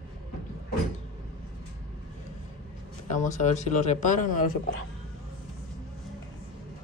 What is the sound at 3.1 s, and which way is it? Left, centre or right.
Speech, left.